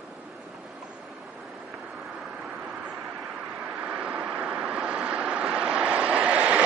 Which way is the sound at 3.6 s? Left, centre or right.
Centre.